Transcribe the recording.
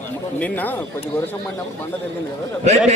నిన్న కొద్ది వర్షం పడినప్పుడు బండ తిరిగింది కదా. రైట్.